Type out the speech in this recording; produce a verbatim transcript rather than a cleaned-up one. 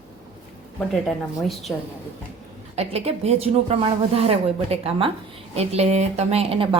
બટેટાના મોઇશ્ચરના લીધે, એટલે કે ભેજનું પ્રમાણ વધારે હોય બટેકામાં, એટલે તમે એને.